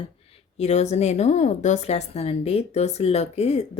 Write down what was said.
ఈరోజు నేను దోశలు వేస్తున్నానండి. దోశల్లోకి.